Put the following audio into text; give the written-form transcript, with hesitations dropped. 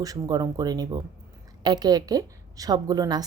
কুসুম গরম করে নিব। একে একে সবগুলো নাস্তা।